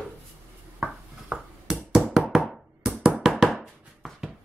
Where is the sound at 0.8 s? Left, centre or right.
Centre.